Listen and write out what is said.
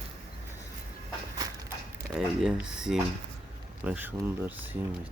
এই যে সিম, অনেক সুন্দর সিম।